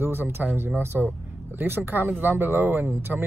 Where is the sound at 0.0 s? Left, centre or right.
Right.